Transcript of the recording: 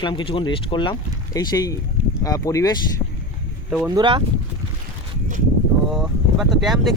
কিছুক্ষণ রেস্ট করলাম। এই সেই পরিবেশ। তো বন্ধুরা, তো এবার তো ড্যাম দেখে।